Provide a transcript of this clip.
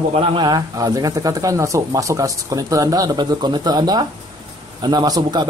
Buat barang lah. Jangan tekan-tekan, masuk ke konektor anda. Daripada konektor anda, anda masuk buka.